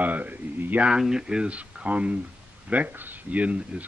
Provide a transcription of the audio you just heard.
Yang is convex, yin is